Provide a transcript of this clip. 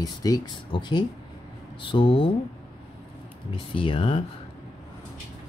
Mistakes. Okay, so let me see.